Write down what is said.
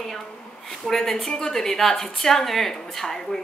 오래된 친구들이라 제 취향을 너무 잘 알고 있는.